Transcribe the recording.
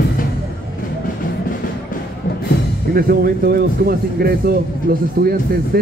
En este momento vemos cómo hace ingreso los estudiantes de